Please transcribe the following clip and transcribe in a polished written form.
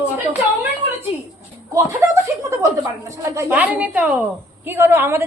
Chicken chowmein বলেছি, কথাটাও তো ঠিক মতো বলতে পারেন না শালা গাইয়া। পারিনি তো, কি করবো আমাদের।